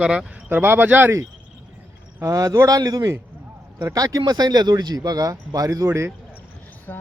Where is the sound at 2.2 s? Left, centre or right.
Right.